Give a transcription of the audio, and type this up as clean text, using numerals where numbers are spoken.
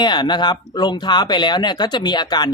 นะครับ ลงเท้าไปแล้วเนี่ยก็จะมีอาการ